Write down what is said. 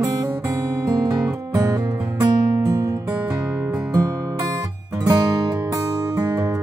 (no speech)